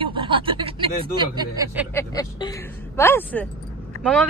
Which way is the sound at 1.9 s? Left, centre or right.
Centre.